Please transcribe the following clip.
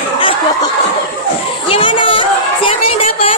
Gimana? Siapa yang dapat?